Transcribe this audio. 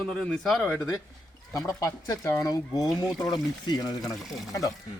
എന്ന് പറഞ്ഞാൽ നിസ്സാരമായിട്ട് ഇത് നമ്മുടെ പച്ച ചാണകവും ഗോമൂത്രത്തോടെ മിക്സ് ചെയ്യണം. ഇത് കണക്ക് കണ്ടോ?